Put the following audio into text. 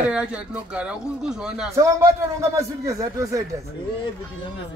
Yacho yatinogara kuzoona. Saka ngatoronga masuitcase atosaidasi.